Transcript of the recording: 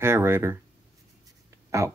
Operator out.